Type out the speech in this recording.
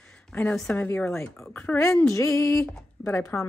I know some of you are like, oh, cringy, but I promise.